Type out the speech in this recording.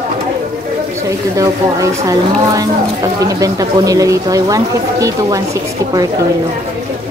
So ito daw po ay salmon. Pag binibenta po nila dito ay 150 to 160 per kilo.